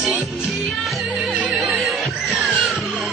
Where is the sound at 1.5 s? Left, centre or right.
Centre.